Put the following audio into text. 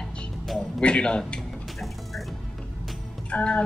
No. We do not. Okay, great.